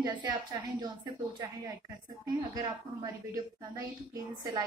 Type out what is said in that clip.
जैसे आप चाहें, जौन से फ्रूट चाहें ऐड कर सकते हैं। अगर आपको हमारी वीडियो पसंद आई तो प्लीज़ इसे लाइक।